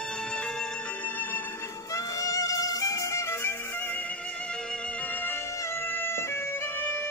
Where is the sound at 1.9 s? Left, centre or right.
Left.